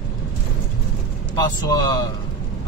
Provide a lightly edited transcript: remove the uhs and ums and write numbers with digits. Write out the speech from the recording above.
Passou a